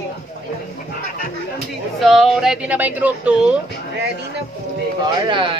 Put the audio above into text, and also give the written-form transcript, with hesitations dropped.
So, ready na ba yung group 2? Ready na po. Alright.